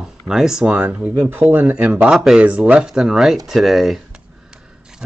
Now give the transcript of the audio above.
Nice one. We've been pulling Mbappe's left and right today.